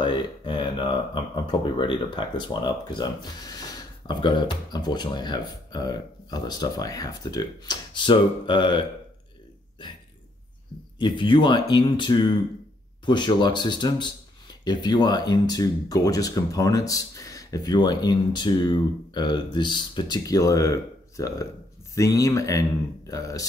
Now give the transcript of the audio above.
And I'm probably ready to pack this one up because I've got to, unfortunately, I have other stuff I have to do. So if you are into push your luck systems, if you are into gorgeous components, if you are into this particular theme and